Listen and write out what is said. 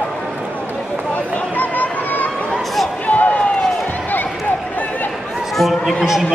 Спорт Киокушин.